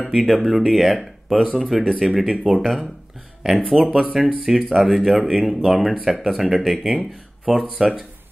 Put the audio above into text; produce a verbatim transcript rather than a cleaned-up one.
P W D Act, persons with disability quota, and four percent seats are reserved in government sectors undertaking for such.